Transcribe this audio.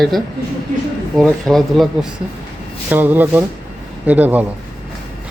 এটা ওরা খেলাধুলা করছে, খেলাধুলা করে, এটা ভালো।